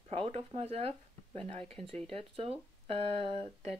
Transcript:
Proud of myself, when I can say that so, that.